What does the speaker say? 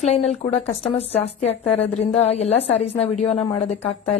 Offline ಅಲ್ಲಿ ಕೂಡ customers ಜಾಸ್ತಿ ಆಗ್ತಾ ಇರೋದ್ರಿಂದ ಎಲ್ಲಾ ಸ್ಯಾರೀಸ್ನ ವಿಡಿಯೋನ ಮಾಡೋದಕ್ಕಾಗ್ತಾ.